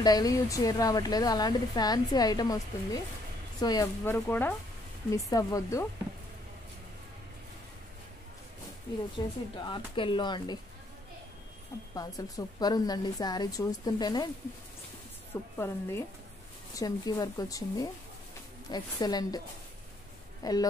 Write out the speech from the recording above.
Daily use చీర రావట్లేదు, అలాంటిది ఫ్యాన్సీ ఐటమ్ వస్తుంది. సో ఎవ్వరు కూడా మిస్ అవ్వద్దు. ఇది వచ్చేసి డార్క్ ఎల్లో అండి. అబ్బా అసలు సూపర్ ఉందండి శారీ, చూస్తుంటేనే సూపర్ ఉంది. చమ్కీ వర్క్ వచ్చింది, ఎక్సలెంట్ ఎల్లో.